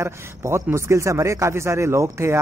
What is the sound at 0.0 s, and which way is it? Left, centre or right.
Speech, right.